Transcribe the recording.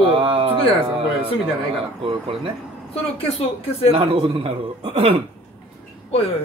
つくじゃないですか、これ墨じゃないから。これね。それを消すやつ。なるほどなるほど。おいおい。